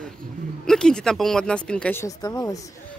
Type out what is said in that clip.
Ну, киньте, там, по-моему, одна спинка еще оставалась.